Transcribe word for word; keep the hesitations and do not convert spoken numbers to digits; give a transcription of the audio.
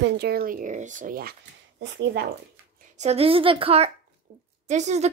earlier. So yeah, let's leave that one. So this is the card. This is the